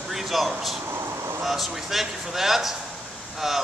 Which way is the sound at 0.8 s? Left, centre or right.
Right.